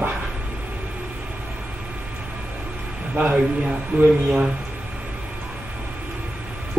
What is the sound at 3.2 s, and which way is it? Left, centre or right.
Speech, right.